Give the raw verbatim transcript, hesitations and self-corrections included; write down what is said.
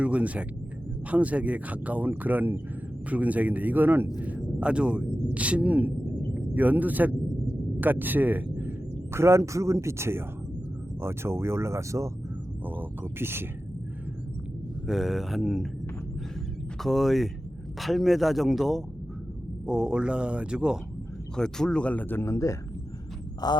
붉은색, 황색에 가까운 그런 붉은색인데 이거는 아주 진 연두색 같이 그러한 붉은 빛이에요. 어, 저 위에 올라가서 어, 그 빛이 에, 한 거의 팔 미터 정도 어, 올라가지고 거의 둘로 갈라졌는데. 아.